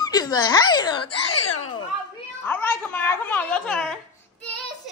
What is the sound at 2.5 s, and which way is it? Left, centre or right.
Speech, centre.